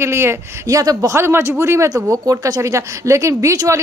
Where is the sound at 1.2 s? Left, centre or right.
Right.